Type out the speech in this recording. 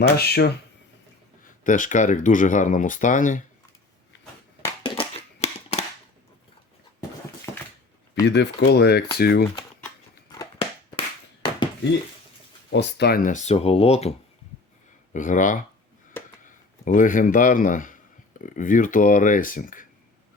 Нащо? Теж карік в дуже гарному стані. Піде в колекцію. І остання з цього лоту гра легендарна Virtua Racing.